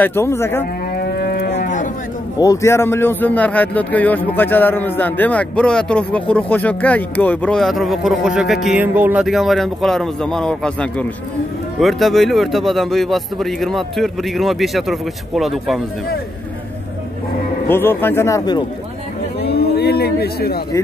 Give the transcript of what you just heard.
Aytyapmiz aka? 6,5 million so'm narx aytilayotgan yosh buqachalarimizdan. Demak, bir oy atrofiga quruq qo'shokka, 2 oy, bir oy atrofiga quruq qo'shokka kiyimga olinadigan variant buqalarimizdan mana orqasidan ko'rinishi. O'rta bo'yli, o'rta badan bo'yi basti bir 24, bir 25 atrofiga chiqib qoladi buqamiz demak. Bozor qancha narx beryapti? 55 so'radi.